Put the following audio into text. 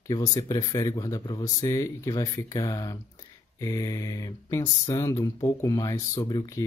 Que você prefere guardar para você e que vai ficar pensando um pouco mais sobre o que